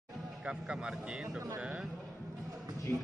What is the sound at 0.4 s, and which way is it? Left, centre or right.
Speech, centre.